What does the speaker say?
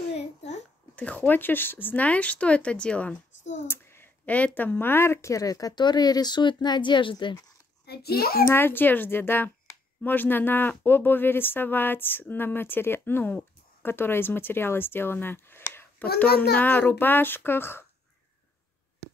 Это? Ты хочешь? Знаешь, что это, Дилан? Что? Это маркеры, которые рисуют на одежде. Одежде? На одежде, да. Можно на обуви рисовать, на материал, ну, которая из материала сделана. Потом на рубашках.